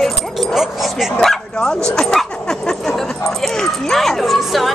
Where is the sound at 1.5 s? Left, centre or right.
Centre.